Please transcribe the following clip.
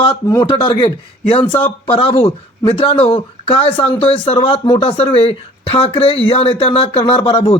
मोठं टार्गेट, यांचा पराभूत. मित्रांनो, काय सांगतोय सर्वात मोठा सर्वे? ठाकरे या नेत्यांना करणार पराभूत.